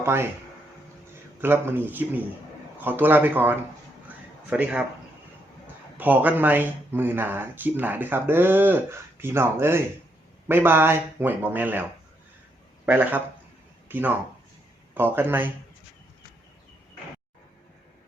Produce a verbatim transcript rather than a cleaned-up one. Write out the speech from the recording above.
ไป สำหรับมื้อนี้คลิปนี้ ขอตัวลาไปก่อน สวัสดีครับ พ้อกันใหม่มื้อหน้าคลิปหน้าเด้อครับ เด้อพี่น้องเอ้ยบ๊ายบายห่วยบ่แม่นแล้ว ไปแล้วครับ พี่น้อง พ้อกันใหม่